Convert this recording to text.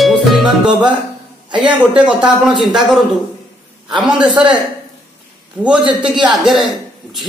ମୁଁ ଶ୍ରୀମାନ ଗବା। ଆଜ୍ଞା, ଗୋଟେ କଥା ଆପଣ ଚିନ୍ତା କରନ୍ତୁ, ଆମ ଦେଶରେ ପୁଅ ଯେତିକି ଆଗରେ।